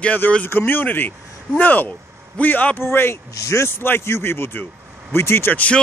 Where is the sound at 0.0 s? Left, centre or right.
Left.